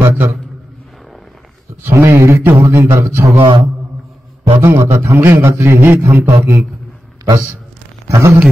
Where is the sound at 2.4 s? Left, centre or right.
Right.